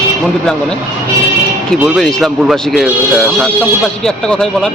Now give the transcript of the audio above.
মন্দির প্রাঙ্গণে। কি বলবেন ইসলামপুরবাসীকে? আমি ইসলামপুরবাসীকে একটা কথাই বলার।